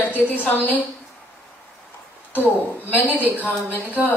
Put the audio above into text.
बैठते थे सामने, तो मैंने देखा, मैंने कहा।